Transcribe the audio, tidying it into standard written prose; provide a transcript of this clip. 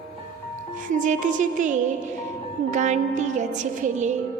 যেতে যেতে গানটি গেছে ফেলে।